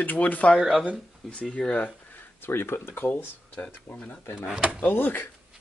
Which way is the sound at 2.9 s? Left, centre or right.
Left.